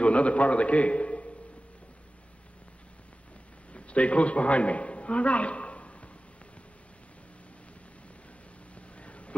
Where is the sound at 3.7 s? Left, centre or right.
Left.